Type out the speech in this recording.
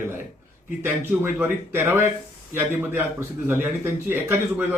आहे की त्यांची उमेदवारी 13व्या यादीमध्ये आज प्रसिद्ध झाली आणि त्यांची एकाचीच उमेदवारी.